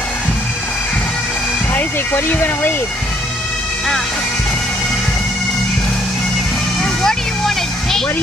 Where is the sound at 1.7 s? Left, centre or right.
Left.